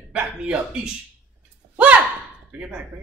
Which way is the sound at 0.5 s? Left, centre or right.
Centre.